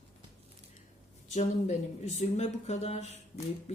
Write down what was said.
Canım benim, üzülme bu kadar. Büyük bir